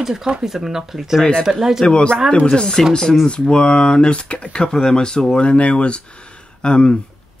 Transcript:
Of copies of Monopoly today, though, but loads of random There was a Simpsons one. There was a couple of them I saw, and then there was.